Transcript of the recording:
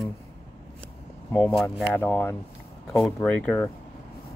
Moma Nadon, Codebreaker.